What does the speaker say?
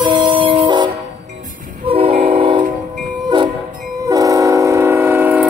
(no speech)